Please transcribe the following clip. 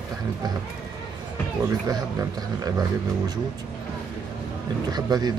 نمتحن الذهب، وبالذهب نمتحن العباد. يا ابن الوجود، إن تحب هذه.